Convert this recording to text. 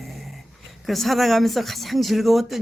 그 살아가면서 가장 즐거웠던.